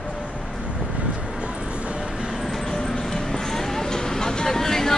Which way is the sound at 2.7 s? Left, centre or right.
Centre.